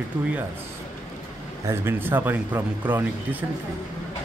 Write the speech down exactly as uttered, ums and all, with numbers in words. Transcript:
Two years, has been suffering from chronic dysentery.